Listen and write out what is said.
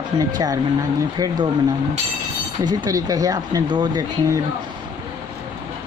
आपने 4 बना दिए, फिर 2 बना दिए। इसी तरीके से आपने 2 देखें।